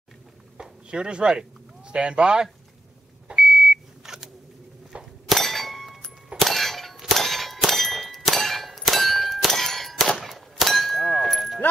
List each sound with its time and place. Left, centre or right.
0.6 s a sound: centre
1.9 s speech: centre
3.3 s beep: centre
4.9 s clang: right
5.3 s clang: centre
10.7 s a sound: centre